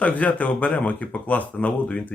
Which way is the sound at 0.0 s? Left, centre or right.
Left.